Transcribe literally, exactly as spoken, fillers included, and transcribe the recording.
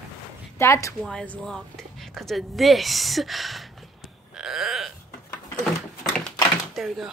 That's why it's locked. 'Cause of this. There we go.